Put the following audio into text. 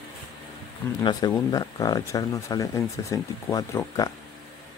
La segunda, cada char nos sale en 64K.